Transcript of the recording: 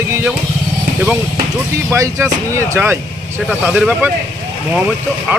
এগিয়ে যাব এবং যদি বাই চান্স নিয়ে যায় সেটা তাদের ব্যাপার। মহামৈত্র।